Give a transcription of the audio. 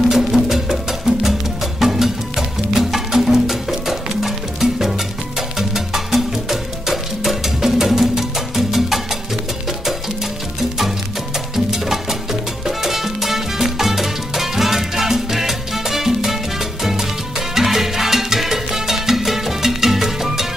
(no speech)